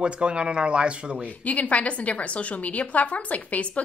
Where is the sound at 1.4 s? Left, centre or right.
Left.